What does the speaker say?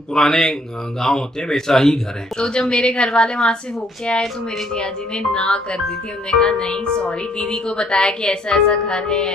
पुराने गांव होते हैं वैसा ही घर है। तो जब मेरे घर वाले वहां से होके आए तो मेरे जिया जी ने ना कर दी थी, उन्होंने कहा नहीं सॉरी। दीदी को बताया कि ऐसा ऐसा घर है।